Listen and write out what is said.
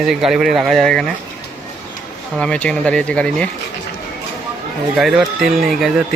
এই গাড়ি ফাড়ি রাখা যায় এখানে। আর আমি হচ্ছে এখানে দাঁড়িয়ে আছি গাড়ি নিয়ে। এই গাড়িতে আবার তেল নেই, গাড়িতে।